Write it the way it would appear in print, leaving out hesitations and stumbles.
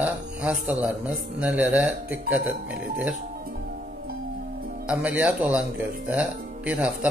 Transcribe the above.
Hastalarımız nelere dikkat etmelidir? Ameliyat olan gözde bir hafta.